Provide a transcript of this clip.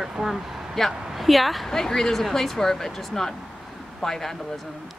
Art form. Yeah. Yeah. I agree. There's a place for it, but just not by vandalism.